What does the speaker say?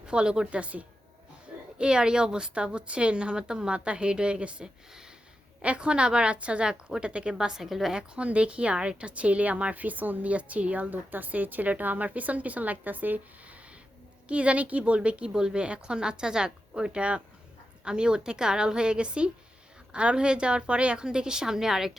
Follow করতেছি। এই আর এই অবস্থা, বুঝছেন, আমার তো মাথা হেড হয়ে গেছে। এখন আবার আচ্ছা যাক, ওটা থেকে বাঁচা গেল। এখন দেখি আর একটা ছেলে আমার পিছন দিয়ে সিরিয়াল ধরতেছে, ছেলেটা আমার পিছন পিছন লাগতেছে, কি জানি কি বলবে কি বলবে। এখন আচ্ছা যাক, ওইটা আমি ওর থেকে আড়াল হয়ে গেছি। আড়াল হয়ে যাওয়ার পরে এখন দেখি সামনে আরেকটা।